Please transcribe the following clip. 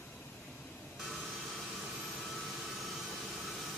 (no speech)